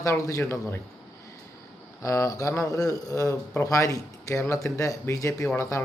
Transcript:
താവളത്തിൽ ചെണ്ടെന്ന് പറയും. കാരണം ഒരു പ്രഭാരി കേരളത്തിന്റെ BJP വളർത്താനുള്ള.